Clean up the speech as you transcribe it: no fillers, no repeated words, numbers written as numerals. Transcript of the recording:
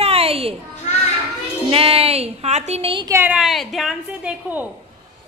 रहा है ये? नहीं, हाथी नहीं कह रहा है, ध्यान से देखो।